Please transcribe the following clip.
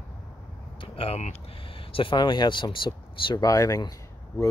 So I finally have some surviving